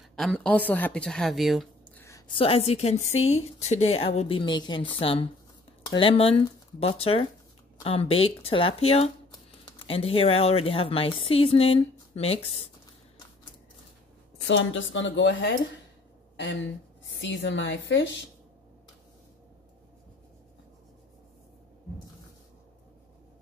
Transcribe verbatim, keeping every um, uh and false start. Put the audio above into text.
I'm also happy to have you. So as you can see, today I will be making some lemon butter um, baked tilapia. And here I already have my seasoning mix. So I'm just gonna go ahead and season my fish.